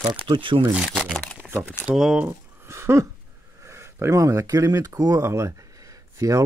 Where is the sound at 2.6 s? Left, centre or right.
Right.